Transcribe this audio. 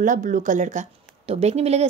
Blue colour का। तो bag में मिलेगा।